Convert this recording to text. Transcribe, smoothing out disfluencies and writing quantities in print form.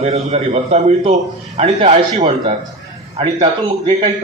बेरोजगारी भत्ता मिळतो आणि ते आळशी बनतात आणि त्यातून मग जे काही.